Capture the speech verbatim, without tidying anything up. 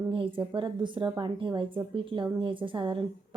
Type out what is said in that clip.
घ्यायचं, परत दुसरं पान ठेवायचं, पीठ लावून घ्यायचं साधारण.